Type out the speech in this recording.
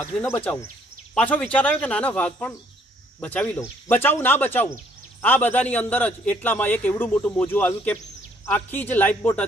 વાઘને ન બચાવવું. પાછો વિચાર આવ્યો કે નાના, વાઘ પણ બચાવી લઉં, બચાવું ના બચાવવું. આ બધાની અંદર જ એટલામાં એક એવડું મોટું મોજું આવ્યું કે આખી જે લાઈફ બોટ.